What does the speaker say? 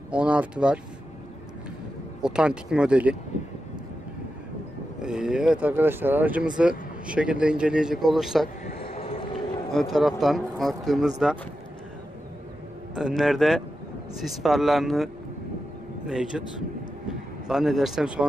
16 valve otantik modeli. Evet arkadaşlar, aracımızı şu şekilde inceleyecek olursak ön taraftan baktığımızda önlerde sis farlarını mevcut. Zannedersem son.